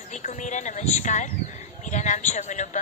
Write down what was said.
सभी को मेरा नमस्कार। मेरा नाम शगुन।